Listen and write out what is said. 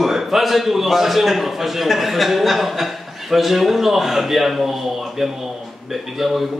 Fase 2, no, fase 1, fase 1, fase 1, fase 1 abbiamo, beh, vediamo che